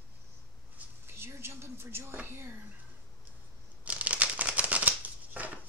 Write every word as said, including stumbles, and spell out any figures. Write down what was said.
'Cause you're jumping for joy here.